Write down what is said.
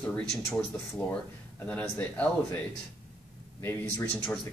They're reaching towards the floor, and then as they elevate, maybe he's reaching towards the